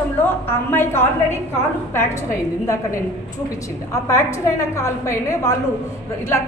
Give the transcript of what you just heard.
ఆ అమ్మాయికి ఆల్రెడీ కాలు ఫ్రాక్చర్ అయింది, ఇందాక నేను చూపించింది. ఆ ఫ్రాక్చర్ అయిన కాలు పైనే వాళ్ళు ఇలా.